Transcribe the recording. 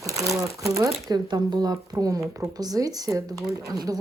Купила креветки, там була промо-пропозиція, доволі.